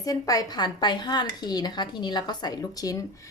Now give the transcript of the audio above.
เส้นไปผ่านไป 5 นาทีนะคะ ทีนี้เราก็ใส่ลูกชิ้น